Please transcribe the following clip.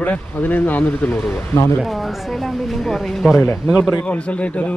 അതിന് 490 രൂപ. 400 കുറയില്ലേ? നിങ്ങൾ ഹോൾസെയിൽ റേറ്റ്.